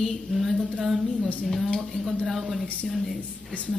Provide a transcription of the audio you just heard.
No he encontrado amigos, sino he encontrado conexiones. Es una